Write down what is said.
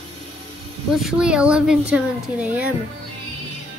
Literally 11:17 a.m.